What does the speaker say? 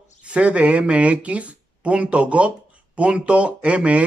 cdmx.gob.mx.